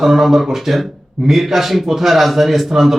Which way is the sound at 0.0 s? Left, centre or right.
Centre.